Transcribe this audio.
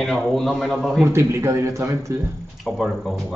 Menos 1 menos 2y. Multiplica directamente ya. O por el conjugado.